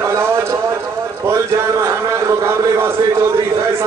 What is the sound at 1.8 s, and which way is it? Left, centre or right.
A man's voice, right.